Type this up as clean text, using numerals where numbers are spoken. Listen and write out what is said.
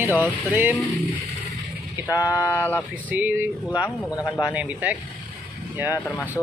Door trim kita lapisi ulang menggunakan bahan MBTech ya, termasuk.